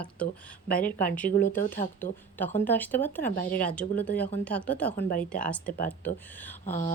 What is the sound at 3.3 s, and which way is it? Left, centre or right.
Speech, left.